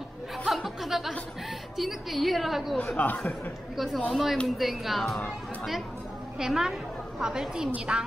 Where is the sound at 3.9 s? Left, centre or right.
Centre.